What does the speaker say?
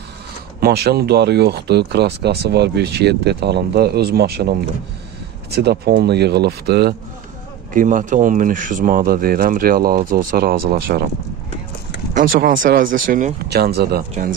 Maşının udarı yoxdur, kraskası var 1-2-7 detalında, öz maşınımdır. İçi də polnu yığılıbdır. Qiyməti 10.300 manata deyirəm, real alıcı olsa razılaşaram. Ən çox hansı ərazidə sürünür? Gəncədə. Gəncə.